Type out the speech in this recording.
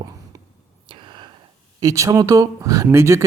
ইচ্ছামতো নিজেকে।